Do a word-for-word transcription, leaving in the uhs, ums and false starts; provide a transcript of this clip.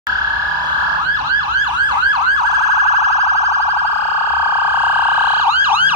(no speech)